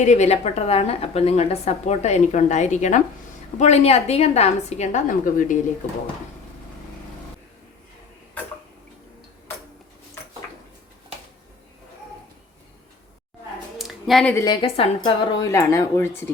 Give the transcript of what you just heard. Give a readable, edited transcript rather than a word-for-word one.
വിലപ്പെട്ടതാണ്. അപ്പോൾ നിങ്ങളുടെ സപ്പോർട്ട് എനിക്കുണ്ടായിരിക്കണം. അപ്പോൾ ഇനി അധികം താമസിക്കേണ്ട, നമുക്ക് വീഡിയോയിലേക്ക് പോകാം. ഞാനിതിലേക്ക് സൺഫ്ലവർ ഓയിലാണ്.